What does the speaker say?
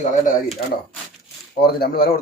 കളയേണ്ട കാര്യമില്ല കേട്ടോ. ഓറഞ്ച് നമ്മൾ വില.